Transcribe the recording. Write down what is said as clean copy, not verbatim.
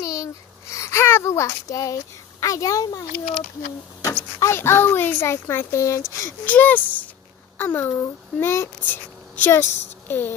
Have a rough day. I dye my hair pink. I always like my fans. Just a moment. Just a